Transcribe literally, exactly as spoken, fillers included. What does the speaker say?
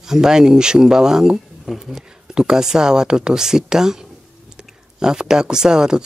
Ambaye ni mshumba wangu. Mm-hmm. Tukazaa watoto sita. After kuzaa watoto.